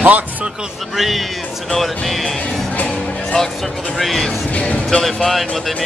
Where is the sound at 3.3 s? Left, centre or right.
Centre.